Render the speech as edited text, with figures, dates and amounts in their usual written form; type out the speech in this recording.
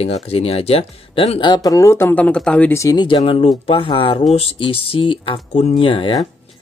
Tinggal ke sini aja. Dan perlu teman-teman ketahui di sini, jangan lupa harus isi akunnya ya.